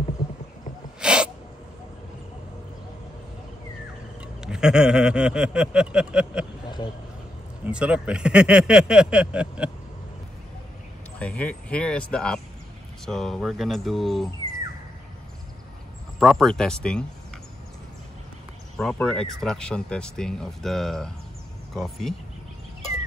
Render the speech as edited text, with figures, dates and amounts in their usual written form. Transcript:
Bakit? Ang sarap eh. Okay, here is the app. So we're gonna do proper testing, proper extraction testing of the coffee.